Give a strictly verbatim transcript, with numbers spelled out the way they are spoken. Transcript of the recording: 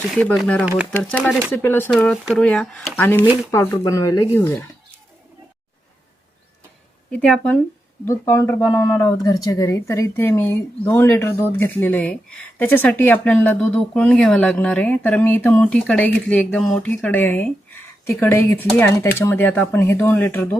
ती बघणार आहोत. तर चला, रेसिपीला सुरुवात करूया आणि मिल्क पावडर बनवायला घेऊया. इथे आपण दूध पावडर बनवणार आहोत घरच्या घरी. तर इथे मी दोन लिटर दूध घेतलेलं आहे. त्याच्यासाठी आपल्याला दूध उकळून घ्यावं लागणार आहे. तर मी इथं मोठी कढई घेतली, एकदम मोठी कढई आहे, ती कढई घेतली आणि त्याच्यामध्ये आता आपण हे दोन लिटर दूध.